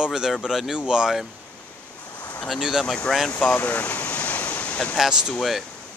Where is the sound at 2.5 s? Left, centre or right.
Centre.